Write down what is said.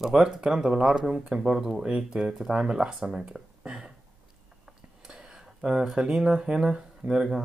لو غيرت الكلام ده بالعربي ممكن برضو إيه تتعامل أحسن من كده. خلينا هنا نرجع.